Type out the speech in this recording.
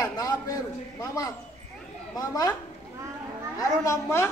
నా పేరు మామ మామ అరుణమ్మ.